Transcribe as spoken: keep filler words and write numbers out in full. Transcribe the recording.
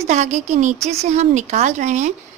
धागे के नीचे से हम निकाल रहे हैं।